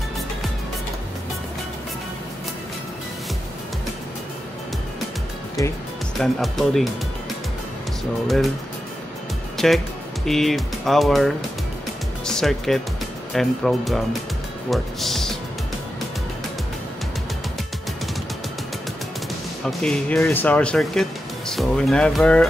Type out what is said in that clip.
Okay, it's done uploading. So we'll check if our circuit and program works. Okay, here is our circuit. So whenever